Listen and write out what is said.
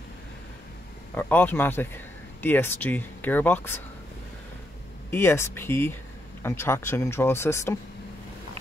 Our automatic DSG gearbox, ESP and traction control system.